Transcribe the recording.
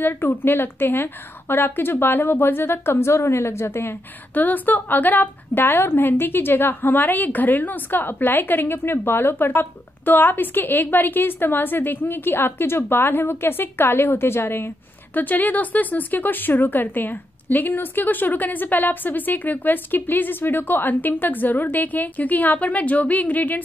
टूटने लगते हैं और आपके जो बाल हैं वो बहुत ज़्यादा कमज़ोर होने लग जाते हैं। तो दोस्तों, अगर आप डाई और मेहंदी की जगह हमारा ये घरेलू नुस्खा अप्लाई करेंगे अपने बालों पर तो आप इसके एक बारी के इस्तेमाल से देखेंगे कि आपके जो बाल हैं वो कैसे काले होते जा रहे हैं। तो चलिए दोस्तों, इस नुस्खे को शुरू करते हैं। लेकिन नुस्खे को शुरू करने से पहले आप सभी से एक रिक्वेस्ट कि प्लीज इस वीडियो को अंतिम तक जरूर देखें, क्योंकि यहाँ पर मैं जो भी इंग्रेडिएंट्स